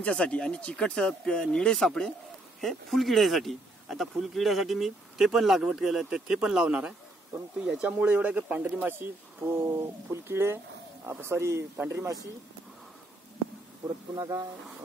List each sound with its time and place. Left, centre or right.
0.0 s speech: left; by 7.9 s centre
7.9 s speech: right
14.1 s speech: right